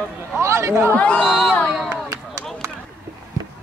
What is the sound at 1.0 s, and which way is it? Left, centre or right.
Speech, centre.